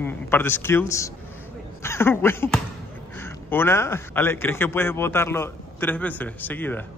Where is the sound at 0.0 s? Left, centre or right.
Centre.